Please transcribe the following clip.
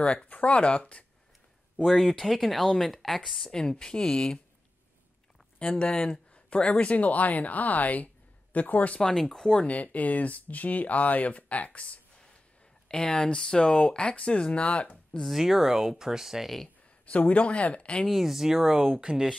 Direct product, where you take an element x in P, and then for every single I in I, the corresponding coordinate is gi of x. And so x is not 0 per se, so we don't have any zero condition.